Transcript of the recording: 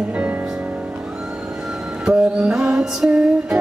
But not today.